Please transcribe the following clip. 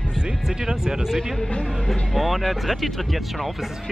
Seht ihr das? Ja, das seht ihr. Und Tretti tritt jetzt schon auf. Es ist